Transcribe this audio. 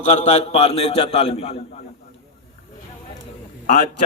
करतायत पारनेरच्या तालमी. आजच्या.